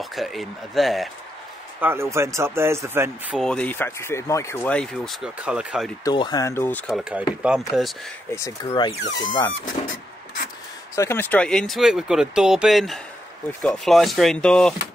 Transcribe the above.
Locker in there. That little vent up there is the vent for the factory fitted microwave. You've also got colour coded door handles, colour coded bumpers. It's a great looking van. So coming straight into it, we've got a door bin, we've got a Flyscreen door.